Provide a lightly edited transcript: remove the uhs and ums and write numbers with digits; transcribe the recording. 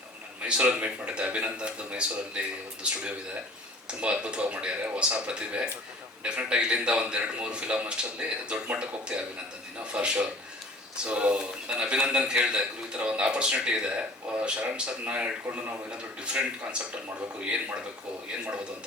ನಾನು ಮೈಸೂರಲ್ಲಿ ಮೀಟ್ ಮಾಡಿದ್ದೆ. ಅಭಿನಂದನ್ದು ಮೈಸೂರಲ್ಲಿ ಒಂದು ಸ್ಟುಡಿಯೋ ಇದೆ. ತುಂಬ ಅದ್ಭುತವಾಗಿ ಮಾಡಿದ್ದಾರೆ. ಹೊಸ ಪ್ರತಿಭೆ. ಡೆಫಿನೆಟಾಗಿ ಇಲ್ಲಿಂದ ಒಂದು ಎರಡು ಮೂರು ಫಿಲಮ್ ಅಷ್ಟರಲ್ಲಿ ದೊಡ್ಡ ಮಟ್ಟಕ್ಕೆ ಹೋಗ್ತೀಯ ಅಭಿನಂದನ್ ನೀನು, for sure. So ನಾನು ಅಭಿನಂದನ್ ಕೇಳಿದೆ, ಗುರು, ಈ ಥರ ಒಂದು ಆಪರ್ಚುನಿಟಿ ಇದೆ, ಶರಣ್ ಸರ್ನ ಇಟ್ಕೊಂಡು ನಾವು ಏನಾದರೂ ಡಿಫ್ರೆಂಟ್ ಕಾನ್ಸೆಪ್ಟಲ್ಲಿ ಮಾಡಬೇಕು, ಏನು ಮಾಡಬೇಕು, ಏನು ಮಾಡ್ಬೋದು ಅಂತ.